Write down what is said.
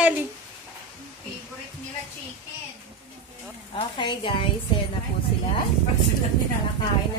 Favorite nila chicken. Okay guys, ayan na po sila. Nakain na.